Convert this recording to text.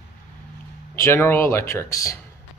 General Electrics.